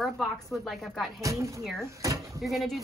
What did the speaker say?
Or a boxwood like I've got hanging here. You're gonna do